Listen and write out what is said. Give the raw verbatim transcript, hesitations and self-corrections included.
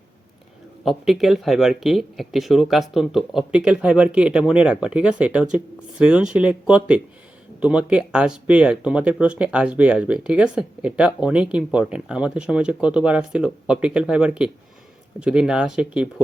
Optical fibre কি? একটি সরু কাচতন্তু। অপটিক্যাল ফাইবার কি, এটা মনে রাখবা, ঠিক আছে? এটা হচ্ছে সৃজনশীলে কতে তোমাকে আসবে আর তোমাদের প্রশ্নে আসবে আসবে, ঠিক আছে? এটা অনেক ইম্পর্টেন্ট। আমাদের সময় যে কতবার আসছিল অপটিক্যাল ফাইবার কি, যদি না আসে কি?